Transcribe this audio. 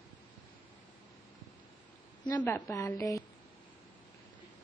那爸爸嘞？